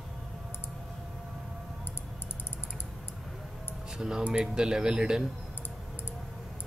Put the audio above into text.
So now make the level hidden.